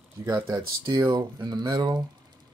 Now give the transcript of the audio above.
You got that steel in the middle.